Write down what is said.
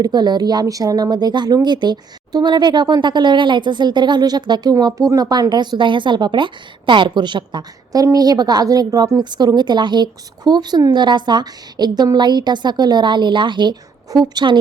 Colour या मिश्रणामध्ये घालून घेते. तुम्हाला वेगळा कोणता कलर घालायचा असेल तर घालू शकता किंवा पूर्ण पांढऱ्यासुद्धा ह्या सालपापड्या तयार करू शकता. तर मी हे बघा अजून एक ड्रॉप मिक्स करून घेतलेला आहे. खूप सुंदर असा एकदम लाईट असा कलर आलेला आहे. खूप छान.